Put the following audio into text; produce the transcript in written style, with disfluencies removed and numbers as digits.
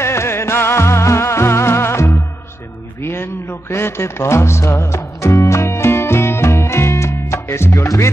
Sé muy bien lo que te pasa. Es que olvidas.